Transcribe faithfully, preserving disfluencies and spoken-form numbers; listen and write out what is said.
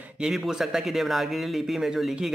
ये भी पूछ सकता है कि देवनागरी लिपि में जो लिखी।